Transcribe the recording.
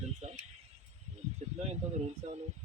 తెలుసా? రూల్స్ ఎంతో రూల్స్.